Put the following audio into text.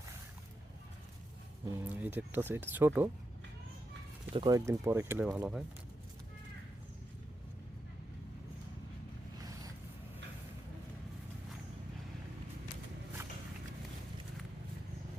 এই যে একটা, এটা ছোট, এটা কয়েকদিন পরে খেলে ভালো হয়।